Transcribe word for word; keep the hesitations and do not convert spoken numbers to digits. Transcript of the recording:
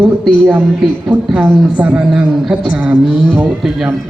ทุติยัมปิพุทธังสรณังคัจฉามิ ทุติยัม